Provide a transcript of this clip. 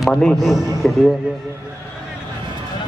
मनीष के लिए।